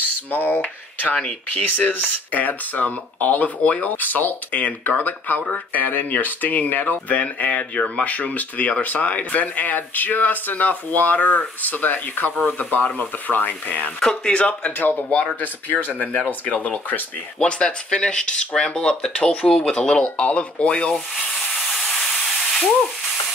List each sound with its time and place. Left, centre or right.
0.3 s speech: left
0.6 s speech: left
1.5 s speech: left
7.7 s speech: left
8.0 s speech: left
12.8 s speech: left
13.3 s speech: left
13.9 s speech: left
14.8 s speech: left
17.4 s speech: left
21.5 s steam: centre